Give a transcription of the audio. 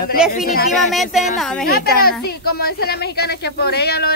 Definitivamente no, mexicana. No, pero sí, como dice la mexicana, que por ella lo